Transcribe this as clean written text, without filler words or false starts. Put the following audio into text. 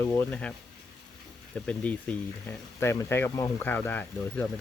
โวลต์นะครับ จะเป็น DC นะฮะ แต่มันใช้กับหม้อหุงข้าวได้ โดยที่เราไม่